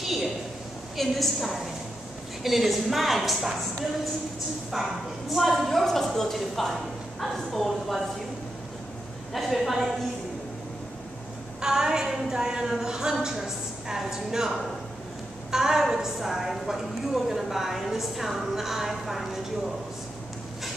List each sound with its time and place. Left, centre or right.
0.0 s a man's voice: centre
4.7 s a woman's voice: centre
9.3 s a woman's voice: centre
11.6 s a woman's voice: centre